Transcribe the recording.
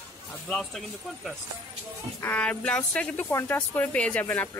আর ব্লাউজটা কিন্তু কন্ট্রাস্ট। আর ব্লাউজটা কিন্তু কন্ট্রাস্ট করে পেয়ে যাবেন আপনারা।